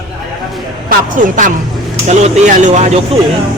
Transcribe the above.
ปรับสูงต่ำจะโลเตียหรือว่ายกสูง